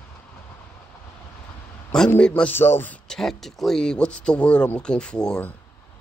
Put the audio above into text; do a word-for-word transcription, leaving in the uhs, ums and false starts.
I've made myself tactically, what's the word I'm looking for?